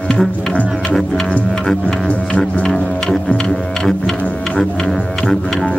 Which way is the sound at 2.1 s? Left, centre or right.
Left.